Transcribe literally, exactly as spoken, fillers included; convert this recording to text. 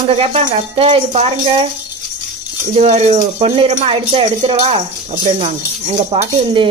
அங்கே கேட்பாங்க, அத்தை இது பாருங்க, இது ஒரு பொன்னிறமாக ஆயிடுச்சா எடுத்துடவா அப்படின்வாங்க. எங்கள் பாட்டி வந்து.